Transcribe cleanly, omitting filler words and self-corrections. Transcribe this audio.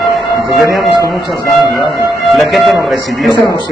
Y pues veníamos con muchas ganas, ¿verdad? La gente nos recibió.